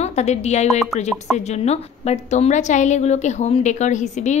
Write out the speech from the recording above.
তাদের ডিআইওয়াই প্রজেক্টসের জন্য। বাট তোমরা চাইলে এগুলোকে হোম ডেকর হিসেবেই।